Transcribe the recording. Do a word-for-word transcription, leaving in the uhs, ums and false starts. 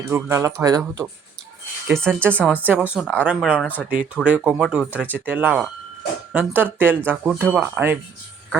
रुग्णाला फायदा होतो. केसांच्या समस्येपासून आराम मिळवण्यासाठी थोडे कोमट उंदराचे तेल लावा. नंतर तेल झाकून ठेवा आणि.